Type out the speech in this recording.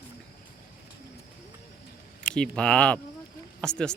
কি ভাব, আস্তে আস্তে।